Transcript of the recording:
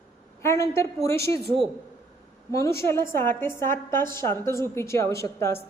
ह्यानंतर पुरेशी झोप. मनुष्याला 6 ते 7 तास शांत झोपेची आवश्यकता असते.